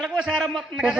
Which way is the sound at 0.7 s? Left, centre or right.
Centre.